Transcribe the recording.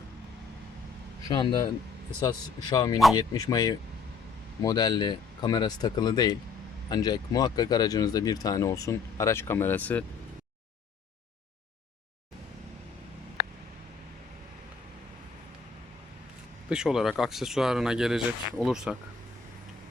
Şu anda esas Xiaomi'nin 70 Mai modelli kamerası takılı değil. Ancak muhakkak aracınızda bir tane olsun araç kamerası. Dış olarak aksesuarına gelecek olursak.